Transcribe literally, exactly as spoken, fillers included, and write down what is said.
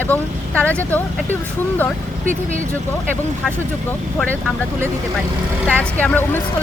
এবং তারা যাতে একটি সুন্দর পৃথিবীর যোগ্য এবং ভাসযোগ্য ঘরে আমরা তুলে দিতে পারি। তাই আজকে আমরা উমেন্স।